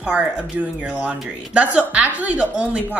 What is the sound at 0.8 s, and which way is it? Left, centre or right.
A woman's voice, centre.